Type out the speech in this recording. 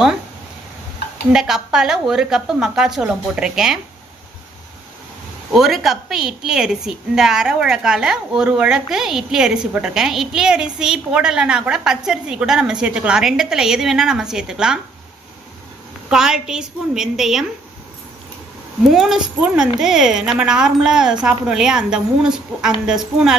இந்த கப்பால் ஒரு கப்பு மக்காச்சோளம் போட்டிருக்கேன். ஒரு கப்பு இட்லி அரிசி, இந்த அரை உழக்கால ஒரு உழக்கு இட்லி அரிசி போட்டிருக்கேன். இட்லி அரிசி போடலைன்னா கூட பச்சரிசி கூட நம்ம சேர்த்துக்கலாம். ரெண்டுத்தில் எது வேணால் நம்ம சேர்த்துக்கலாம். 1/4 டீஸ்பூன் வெந்தயம், 3 ஸ்பூன் வந்து நம்ம நார்மலாக சாப்பிடுவோம் இல்லையா, அந்த 3 ஸ்பூன் அந்த ஸ்பூனால்.